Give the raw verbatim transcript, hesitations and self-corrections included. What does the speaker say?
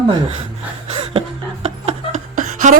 많이 없어요.